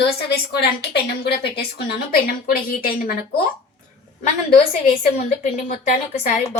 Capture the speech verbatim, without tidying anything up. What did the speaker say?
దోశ వేసుకోవడానికి పెన్నం కూడా పెట్టేసుకున్నాను. పెన్నం కూడా హీట్ అయింది మనకు. మనం దోశ వేసే ముందు పిండి మొత్తాన్ని ఒకసారి.